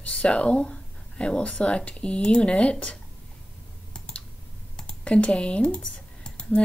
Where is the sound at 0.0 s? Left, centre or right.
Left.